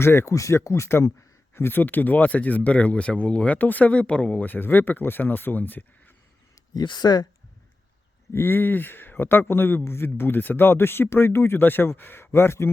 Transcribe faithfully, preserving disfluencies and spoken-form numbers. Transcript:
Вже якусь, якусь там відсотків двадцять і збереглося вологи, а то все випарувалося, випеклося на сонці. І все. І отак воно відбудеться. Да, дощі пройдуть, удача в верхньому.